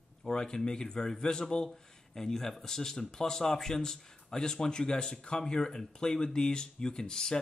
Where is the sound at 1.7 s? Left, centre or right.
Centre.